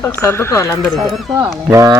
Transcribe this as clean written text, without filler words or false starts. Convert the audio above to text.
సర్దుకోవాలి అందరూ.